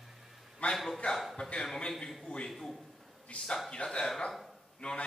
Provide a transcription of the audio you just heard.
Ma è bloccato perché nel momento in cui tu ti stacchi da terra non hai